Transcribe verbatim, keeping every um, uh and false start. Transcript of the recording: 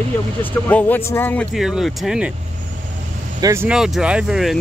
Video. We just don't want Well, what's wrong with your lieutenant? There's no driver in.